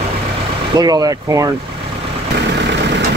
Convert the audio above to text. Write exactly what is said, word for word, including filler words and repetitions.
Look at all that corn.